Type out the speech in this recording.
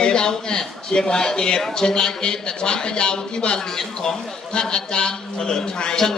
พะเยาไง เชียงรายเกม เชียงรายเกมแต่กว๊านพะเยาที่ว่าเหรียญของท่านอาจารย์ เฉลิมชัย เฉ